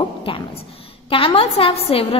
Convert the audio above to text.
Camels. Camels have several.